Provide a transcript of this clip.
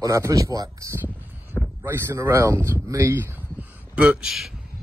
On our push bikes, racing around, me, Butch,